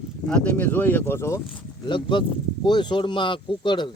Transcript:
આ તમે જોઈ શકો છો, લગભગ કોઈ છોડમાં કુકડ.